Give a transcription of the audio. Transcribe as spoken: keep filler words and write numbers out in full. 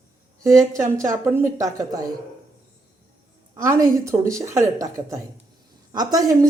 हे एक चमचा आपण मीठ टाकत आहे आणि ही थोडीशी हळद टाकत आहे. आता हे मी.